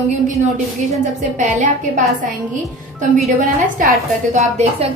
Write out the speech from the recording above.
होंगी उनकी नोटिफिकेशन सबसे पहले आपके पास आएंगी। तो हम वीडियो बनाना स्टार्ट करते हैं। तो आप देख सकते